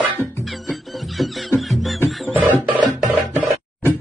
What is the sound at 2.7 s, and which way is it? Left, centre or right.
Music, right.